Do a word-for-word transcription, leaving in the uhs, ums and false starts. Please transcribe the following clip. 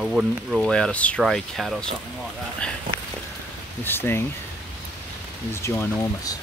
I wouldn't rule out a stray cat or something like that. This thing is ginormous.